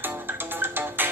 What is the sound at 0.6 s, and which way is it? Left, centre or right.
Music, right.